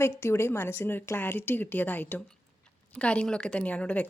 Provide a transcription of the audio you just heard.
വ്യക്തിയുടെ മനസ്സിനൊരു ക്ലാരിറ്റി കിട്ടിയതായിട്ടും കാര്യങ്ങളൊക്കെ തന്നെയാണ് ഇവിടെ.